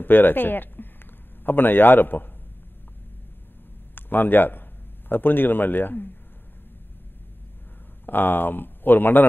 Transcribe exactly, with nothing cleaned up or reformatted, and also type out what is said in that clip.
பேராச்சு. பெயர். அப்போ நான் யார்? அப்போ நான் யார்? அது புரிஞ்சுக்கணுமா இல்லையா? ஒரு மன்னர்.